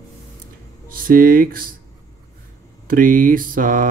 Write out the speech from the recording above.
6 3 7.